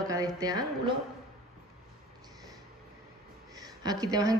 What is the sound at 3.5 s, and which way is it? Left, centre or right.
Speech, centre.